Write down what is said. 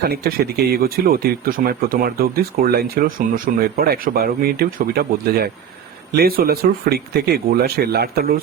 খানিকটা সেদিকেই এগোচ্ছিল। অতিরিক্ত সময় প্রথমার্ধ অবধি স্কোর লাইন ছিল 0-0। এরপর 112 মিনিটেও ছবিটা বদলে যায়। লে সোলাসোর ফ্রিক থেকে গোল আসে লার্তালোর।